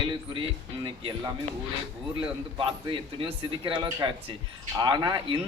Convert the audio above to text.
கேள்விக்குறி. இன்னைக்கு எல்லாமே ஊரில் வந்து பார்த்து எத்தனையோ சிரிக்கிற அளவுக்கு ஆச்சு. ஆனால்.